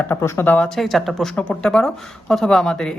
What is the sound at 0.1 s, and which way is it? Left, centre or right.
Speech, centre.